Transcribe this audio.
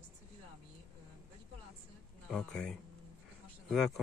Ok.